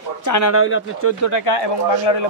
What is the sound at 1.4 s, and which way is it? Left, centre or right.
Speech, left.